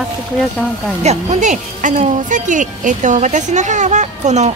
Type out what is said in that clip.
服屋さんかいな。じゃあほんで、さっき、私の母はこの。